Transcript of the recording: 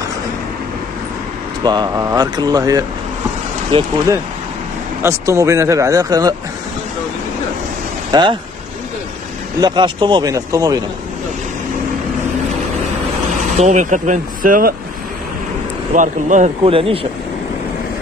Tbarek Allah ya kulan. As ṭṭumubinat beɛda. Ha? La, qa ṭṭumubinat, ṭṭumubinat. Ṭṭumubin qa tban tessaɣ. Tbarek Allah, d kula nican.